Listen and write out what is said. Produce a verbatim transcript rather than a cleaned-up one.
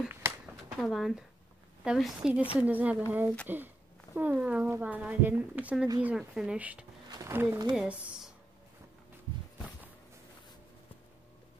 Hold on. That was, see, this one doesn't have a head. Oh, hold on, I didn't. Some of these aren't finished. And then this.